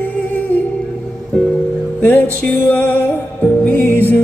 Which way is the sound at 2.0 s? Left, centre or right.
Left.